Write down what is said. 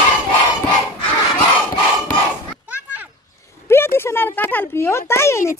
প্রিয়তি সোনার কাঁঠাল প্রিয়, তাই এনেছি।